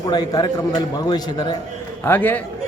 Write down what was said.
ಕೂಡ ಈ ಕಾರ್ಯಕ್ರಮದಲ್ಲಿ ಭಾಗವಹಿಸಿದ್ದಾರೆ. ಹಾಗೆ.